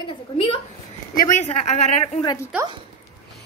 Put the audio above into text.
Vénganse conmigo. Le voy a agarrar un ratito.